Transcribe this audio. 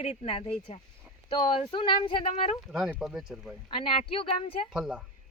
રીતના થઈ છે. તો શું નામ છે તમારું? રાણીપા બેચરભાઈ. અને આ કયું ગામ છે? ફલ્લા.